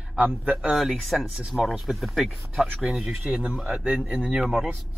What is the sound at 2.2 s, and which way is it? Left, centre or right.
Speech, centre.